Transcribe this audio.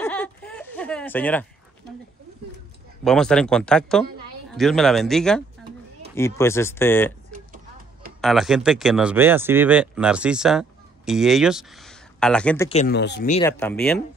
Señora, vamos a estar en contacto. Dios me la bendiga. Y pues a la gente que nos ve, así vive Narcisa y ellos. A la gente que nos mira también.